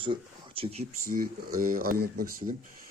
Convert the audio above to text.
Çekip sizi aydınlatmak istedim.